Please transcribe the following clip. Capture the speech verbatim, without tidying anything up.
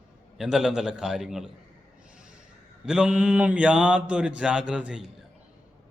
എന്തെല്ലാം എന്തെല്ലാം കാര്യങ്ങൾ. ഇതിലൊന്നും യാതൊരു ജാഗ്രതയില്ല.